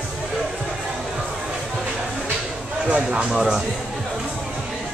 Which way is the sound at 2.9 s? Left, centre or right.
Right.